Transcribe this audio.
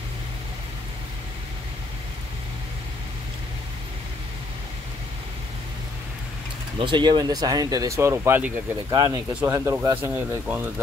No se lleven de esa gente, de esos aeropálicas que le canen, que esa gente lo que hacen es cuando